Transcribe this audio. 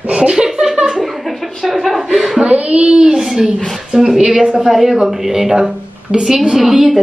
Amazing! Så jag ska färga ögonbrynen idag. Det syns ju lite.